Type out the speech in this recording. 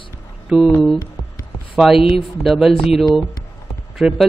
2500 triple.